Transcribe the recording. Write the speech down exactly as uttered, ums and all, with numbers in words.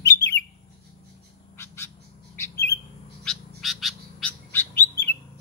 (no speech)